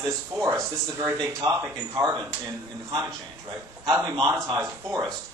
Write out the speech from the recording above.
This forest, this is a very big topic in carbon, in the climate change, right? How do we monetize a forest?